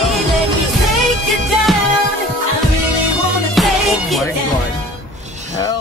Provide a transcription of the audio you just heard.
Let me take you down. I really wanna take you down.